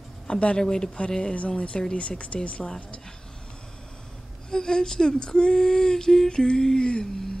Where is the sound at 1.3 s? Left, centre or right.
Left.